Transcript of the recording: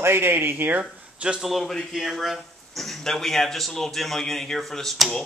880 here, just a little bit of camera that we have, just a little demo unit here for the school.